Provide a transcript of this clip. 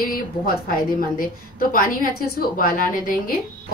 ये बहुत फायदेमंद है। तो पानी में अच्छे से उबाल आने देंगे।